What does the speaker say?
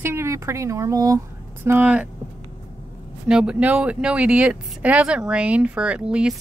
Seem to be pretty normal. It's not, no idiots. It hasn't rained for at least